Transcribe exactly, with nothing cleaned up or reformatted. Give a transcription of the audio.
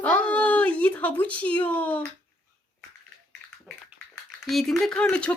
Aa, Yiğit havuç yiyor. Yiğit'in de karnı çok.